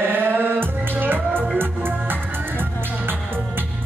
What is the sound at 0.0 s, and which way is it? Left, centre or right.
Music, right.